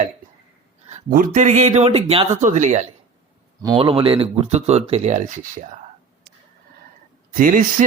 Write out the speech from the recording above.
గుర్తెరిగేటువంటి జ్ఞాతతో తెలియాలి, మూలము లేని గుర్తుతో తెలియాలి శిష్య. తెలిసి.